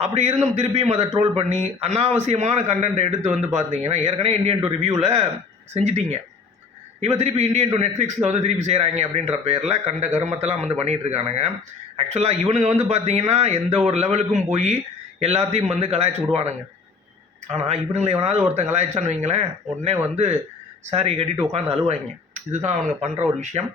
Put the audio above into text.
அப்படி இருந்தும் திருப்பியும் அதை ட்ரோல் பண்ணி அனாவசியமான கண்டென்ட்டை எடுத்து வந்து பார்த்தீங்கன்னா, ஏற்கனவே இந்தியன் 2 ரிவ்யூவில் செஞ்சிட்டீங்க, இப்போ திருப்பி இந்தியன் 2 நெட்ஃப்ளிக்ஸில் வந்து திருப்பி செய்கிறாங்க அப்படின்ற பேரில் கண்ட கருமத்தெல்லாம் வந்து பண்ணிகிட்டு இருக்கானுங்க. ஆக்சுவலாக இவனுங்க வந்து பார்த்தீங்கன்னா எந்த ஒரு லெவலுக்கும் போய் எல்லாத்தையும் வந்து கலாய்ச்சி விடுவானுங்க. ஆனால் இவனுங்களை எவனாவது ஒருத்தன் கலாய்ச்சான்னு வைங்களேன், உடனே வந்து சாரி கட்டிட்டு உட்காந்து அழுவாங்க. இதுதான் அவங்க பண்ணுற ஒரு விஷயம்.